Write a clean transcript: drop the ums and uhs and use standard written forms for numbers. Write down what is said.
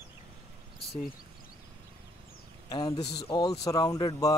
See, and this is all surrounded by